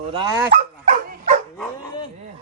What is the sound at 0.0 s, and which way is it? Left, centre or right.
Speech, centre.